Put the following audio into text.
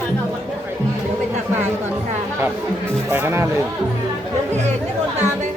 เดี๋ยวไปตักบาตรก่อนค่ะ ครับ ไปข้างหน้าเลย หลวงพี่เอกนิมนต์มาไหม